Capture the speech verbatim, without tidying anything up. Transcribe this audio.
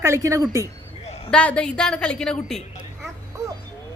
കളിക്കുന്ന കുട്ടി. ഇതാ ഇതാ, ഇതാണ് കളിക്കുന്ന കുട്ടി.